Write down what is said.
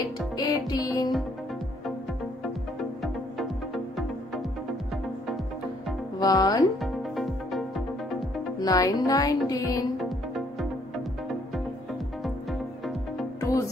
8 18, 1 9 19, 2